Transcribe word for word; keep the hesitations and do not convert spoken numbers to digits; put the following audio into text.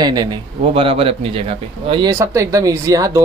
नहीं नहीं नहीं, वो बराबर है अपनी जगह पे। ये सब तो एकदम इजी है। हाँ, दो।